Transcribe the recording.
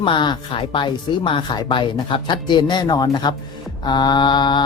มาขายไปซื้อมาขายไปนะครับ ชัดเจนแน่นอนนะครับ